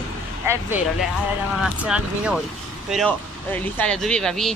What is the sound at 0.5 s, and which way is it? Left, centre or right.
Speech, centre.